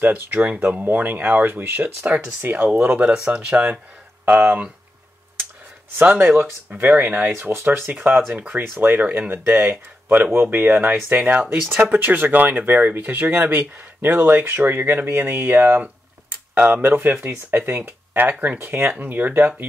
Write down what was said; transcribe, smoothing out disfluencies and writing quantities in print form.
That's during the morning hours. We should start to see a little bit of sunshine. Sunday looks very nice. We'll start to see clouds increase later in the day, but it will be a nice day. Now, these temperatures are going to vary because you're going to be near the lakeshore. You're going to be in the middle 50s, I think. Akron, Canton,